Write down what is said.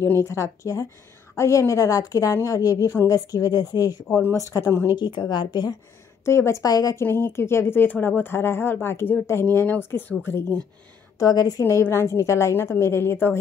नहीं ख़राब किया है। और ये मेरा रात की रानी, और ये भी फंगस की वजह से ऑलमोस्ट ख़त्म होने की कगार पे है। तो ये बच पाएगा कि नहीं, क्योंकि अभी तो ये थोड़ा बहुत हरा है और बाकी जो टहनियाँ हैं ना उसकी सूख रही हैं। तो अगर इसकी नई ब्रांच निकल आई ना तो मेरे लिए तो।